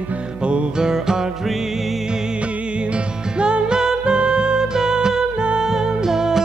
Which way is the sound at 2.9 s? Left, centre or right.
Right.